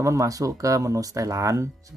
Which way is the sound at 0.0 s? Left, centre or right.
Right.